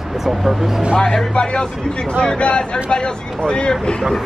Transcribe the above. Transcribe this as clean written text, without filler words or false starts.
It's on purpose. All right, everybody else, if you can clear, guys. Everybody else, you can clear.